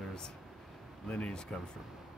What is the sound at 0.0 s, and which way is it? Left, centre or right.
Vehicle, centre.